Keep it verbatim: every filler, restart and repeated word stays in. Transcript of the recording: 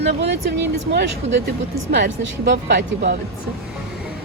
На вулицю в ній не зможеш ходити, бо ти змерзнеш, хіба в хаті бавитися.